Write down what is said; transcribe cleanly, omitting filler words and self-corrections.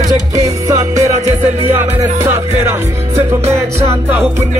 Game साथ तेरा जैसे लिया मैंने साथ मेरा, सिर्फ मैं जानता हूँ पुण्य।